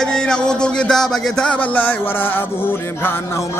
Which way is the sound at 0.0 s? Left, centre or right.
Centre.